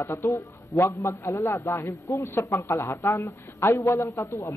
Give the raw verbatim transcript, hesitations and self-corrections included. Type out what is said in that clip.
Tattoo, huwag mag-alala dahil kung sa pangkalahatan ay walang tattoo ang